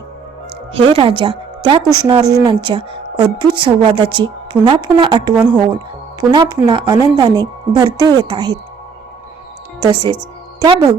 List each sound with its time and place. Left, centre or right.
0.7 s a woman's voice: right
9.8 s speech: centre